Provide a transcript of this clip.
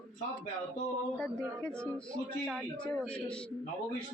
সব ব্যাহত ফোনটা দেখেছিস, সূচি। চার্জে বসাসনি। নববিষ্ণু।